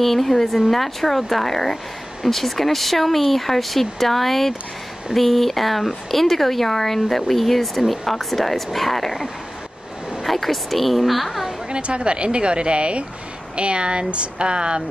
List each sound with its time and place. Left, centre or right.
0.0 s speech: centre
11.7 s speech: right